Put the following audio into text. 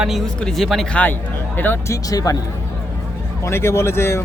পানি ইউজ করি, যে পানি খাই, এটাও ঠিক সেই পানি। অনেকে বলে যে।